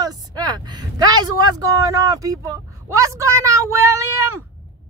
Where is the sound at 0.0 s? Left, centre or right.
Centre.